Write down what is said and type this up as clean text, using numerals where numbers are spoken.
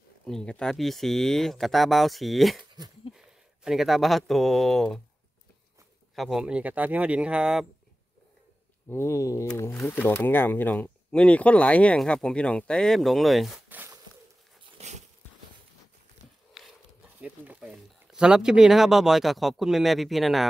นี่กะต่าพี่สี กะต่าบ่าวสี อันนี้กะต่าบ่าวโต ครับผม อันนี้กะต่าพี่ฮอดินครับ นี่ มีแต่ดอกงามๆ พี่น้อง มื้อนี้คนหลายแฮงครับผมพี่น้อง เต็มดงเลย สำหรับคลิปนี้นะครับ บ่าวบอยก็ขอบคุณแม่ๆ พี่ๆ น้าๆ